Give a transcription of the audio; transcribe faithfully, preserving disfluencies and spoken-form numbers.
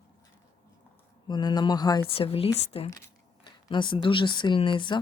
Вони намагаються влізти. У нас дуже сильний захист.